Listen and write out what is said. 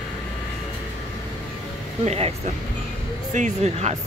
Let me ask them. Seasoning, hot.